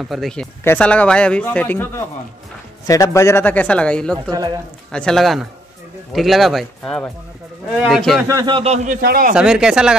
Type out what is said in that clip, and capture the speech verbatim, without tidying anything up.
पर देखिए कैसा लगा भाई अभी सेटिंग सेटअप बज रहा था, कैसा लगा ये लोग? तो अच्छा लगा, अच्छा लगा ना, ठीक लगा भाई? हाँ भाई। देखिए समीर कैसा लगा?